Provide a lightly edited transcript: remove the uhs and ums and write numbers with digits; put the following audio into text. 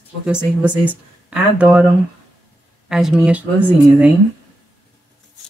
Porque eu sei que vocês adoram as minhas florzinhas, hein?